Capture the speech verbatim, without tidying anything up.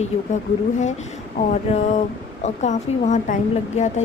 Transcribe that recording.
योगा गुरु है और काफ़ी वहाँ टाइम लग गया था।